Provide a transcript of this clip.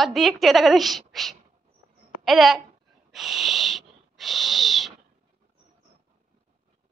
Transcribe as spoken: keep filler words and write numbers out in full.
দেখছে, দেখো, এই দেখ।